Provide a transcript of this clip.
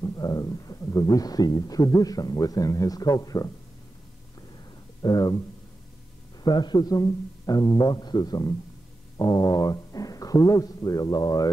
The received tradition within his culture. Fascism and Marxism are closely allied.